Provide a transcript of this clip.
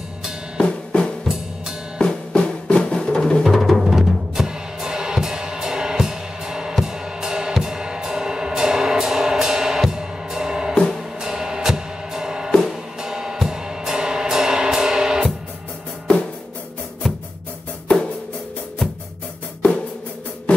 (no speech)